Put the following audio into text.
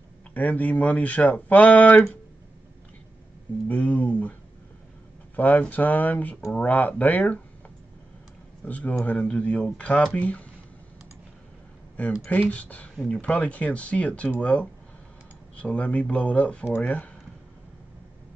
And the money shot 5. Boom. 5 times right there. Let's go ahead and do the old copy and paste. And you probably can't see it too well, so let me blow it up for you.